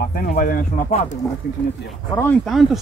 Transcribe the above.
Te non vai da nessuna parte con questa impugnatura, però intanto.